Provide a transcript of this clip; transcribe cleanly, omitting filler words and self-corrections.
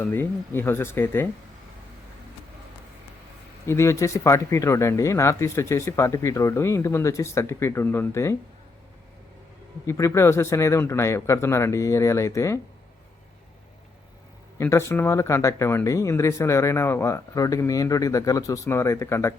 ఉంది ఈ హౌసెస్కి అయితే. ఇది వచ్చేసి 40 ఫీట్ రోడ్ అండి. నార్త్ ఈస్ట్ వచ్చేసి 40 ఫీట్ రోడ్డు. ఇంటి ముందు వచ్చేసి 30 ఫీట్ ఉంటుంది. ఇప్పుడిప్పుడే హౌసెస్ అనేది ఉంటున్నాయి, కడుతున్నారండి ఈ ఏరియాలో అయితే. ఇంట్రెస్ట్ ఉన్న వాళ్ళు కాంటాక్ట్ అవ్వండి. ఇంద్రేశంలో ఎవరైనా రోడ్డుకి, మెయిన్ రోడ్డుకి దగ్గరలో చూస్తున్న వారు అయితే కాంటాక్ట్.